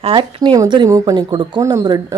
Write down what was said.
ஆக்னியை வந்து ரிமூவ் பண்ணி கொடுக்கும். நம்ம.